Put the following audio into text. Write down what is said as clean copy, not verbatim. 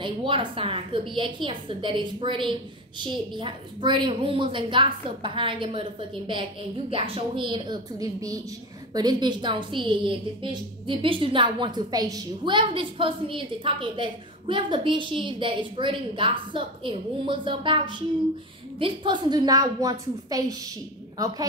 A water sign, could be a Cancer that is spreading shit behind, spreading rumors and gossip behind your motherfucking back, and you got your hand up to this bitch, but this bitch don't see it yet. This bitch do not want to face you. Whoever this person is that talking, that whoever the bitch is that is spreading gossip and rumors about you, this person do not want to face you, okay?